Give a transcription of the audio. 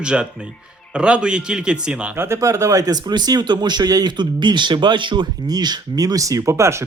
Бюджетний. Радує тільки ціна. А тепер давайте з плюсів, тому що я їх тут більше бачу, ніж мінусів. По-перше,